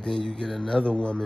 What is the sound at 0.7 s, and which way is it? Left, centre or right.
Speech, left.